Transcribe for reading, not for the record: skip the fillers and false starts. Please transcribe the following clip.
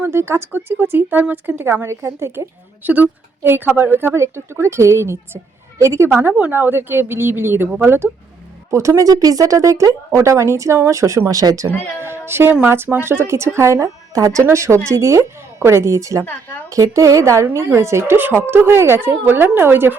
মধ্যে কাজ করছি করছি, তার মাঝখান থেকে আমার এখান থেকে শুধু এই খাবার ওই খাবার একটু একটু করে খেয়েই নিচ্ছে। এদিকে বানাবো না ওদেরকে বিলিয়ে বিলিয়ে দেবো বলো তো? প্রথমে যে পিৎজাটা দেখলে ওটা বানিয়েছিলাম আমার শ্বশুরমশাইয়ের জন্য। সে মাছ মাংস তো কিছু খায় না, তার জন্য সবজি দিয়ে করে দিয়েছিলাম। খেতে দারুণই হয়েছে, একটু শক্ত হয়ে গেছে, বললাম না ওই যে।